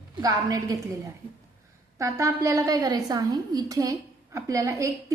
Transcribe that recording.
Garnet घेतलेले आहेत. तर आता आपल्याला काय करायचं आहे, इथे आपल्याला एक